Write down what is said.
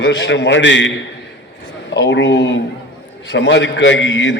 ಪ್ರದರ್ಶನ ಮಾಡಿ ಅವರು ಸಮಾಜಕ್ಕಾಗಿ ಏನು.